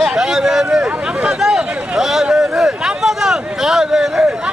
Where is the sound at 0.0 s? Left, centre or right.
Centre.